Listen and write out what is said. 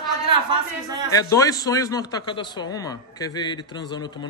Gravar se quiser. É dois sonhos numa tacada só. Uma, quer ver ele transando, eu tomando.